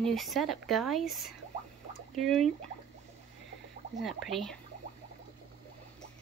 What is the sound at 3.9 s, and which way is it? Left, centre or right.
Speech, centre.